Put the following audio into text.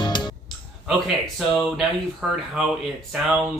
Okay, so now you've heard how it sounds.